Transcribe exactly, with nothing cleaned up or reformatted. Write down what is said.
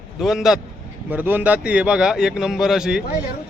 दोन दात. बरं, दोन दाती आहे बघा, एक नंबर अशी.